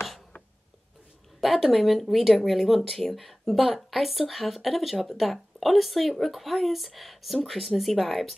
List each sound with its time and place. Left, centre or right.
1.4 s speech: centre